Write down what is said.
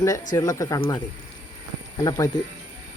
സൈഡിലൊക്കെ കാണുന്നത് നല്ല പഴുത്ത്.